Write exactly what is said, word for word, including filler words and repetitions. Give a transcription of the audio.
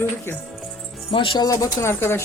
Ya. Maşallah, bakın arkadaşlar.